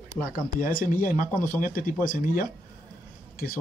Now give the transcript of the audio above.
La cantidad de semillas, y más cuando son este tipo de semillas, que son.